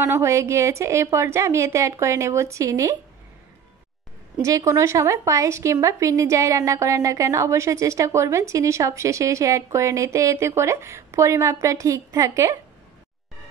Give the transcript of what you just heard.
হয়ে গিয়েছে। এই পর্যায়ে আমি এতে অ্যাড করে নেব চিনি। যে কোনো সময় পায়েস কিংবা পিন্নি যাই রান্না করেন না কেন অবশ্যই চেষ্টা করবেন চিনি সব শেষে এসে অ্যাড করে নিতে, এতে করে পরিমাপটা ঠিক থাকে।